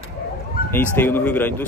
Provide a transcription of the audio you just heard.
Em Esteio, no Rio Grande do